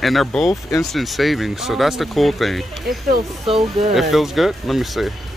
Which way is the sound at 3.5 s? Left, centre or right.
Right.